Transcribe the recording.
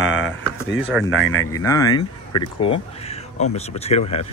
These are $9.99. Pretty cool. Oh, Mr. Potato Head.